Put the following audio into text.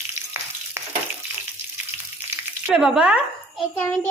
বাবা। এটা আমি।